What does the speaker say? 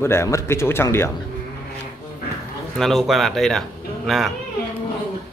Có để mất cái chỗ trang điểm. Nano quay mặt đây nào. Nào.